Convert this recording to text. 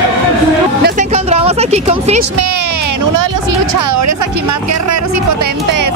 Nos encontramos aquí con Fishman, uno de los luchadores aquí más guerreros y potentes.